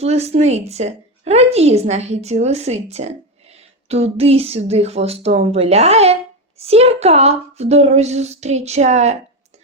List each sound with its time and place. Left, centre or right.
0.0 s a woman's voice: right